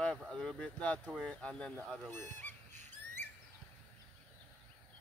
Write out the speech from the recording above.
A little bit that way and then the other way.